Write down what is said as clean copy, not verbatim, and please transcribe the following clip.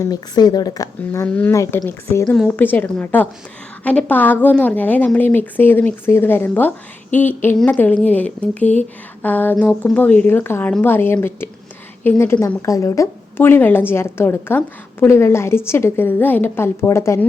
Mix ചെയ്ത് കൊടുക്കുക. നന്നായിട്ട് മിക്സ് ചെയ്ത് മൂപ്പിച്ചെടുക്കണം കേട്ടോ. അതിന്റെ പാകമെന്ന് പറഞ്ഞാൽ നമ്മൾ ഈ മിക്സ് ചെയ്ത് വരുമ്പോൾ ഈ എണ്ണ തെളിഞ്ഞ് വരും. നിങ്ങൾക്ക് ഈ നോക്കുമ്പോൾ വീഡിയോയിൽ കാണുമ്പോൾ അറിയാൻ പറ്റും. എന്നിട്ട് നമുക്കതിലോട്ട് പുളിവെള്ളം ചേർത്ത് കൊടുക്കാം. പുളിവെള്ളം അരിച്ചെടുക്കരുത്, അതിന്റെ പൽപ്പോടെ തന്നെ.